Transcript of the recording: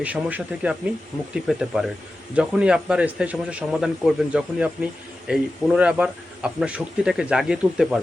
এই সমস্যা থেকে আপনি মুক্তি পেতে পারেন। যখনই আপনার স্থায়ী সমস্যার সমাধান করবেন, যখনই আপনি এই পুনরায় আবার আপনার শক্তিটাকে জাগিয়ে তুলতে পারবেন।